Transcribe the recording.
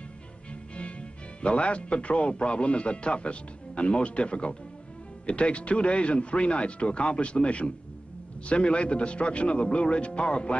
The last patrol problem is the toughest and most difficult. It takes 2 days and 3 nights to accomplish the mission. Simulate the destruction of the Blue Ridge power plant.